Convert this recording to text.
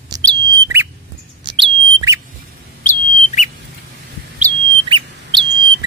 (no speech)